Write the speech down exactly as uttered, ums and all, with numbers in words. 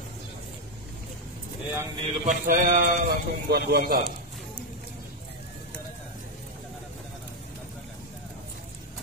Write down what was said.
Ini yang di depan saya langsung buat dua sat.